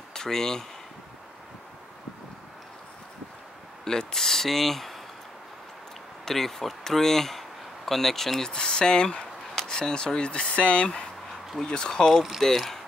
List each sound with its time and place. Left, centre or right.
0.1 s speech: centre
3.8 s speech: centre
6.2 s speech: centre; by 11.0 s left
11.6 s speech: centre
12.4 s speech: centre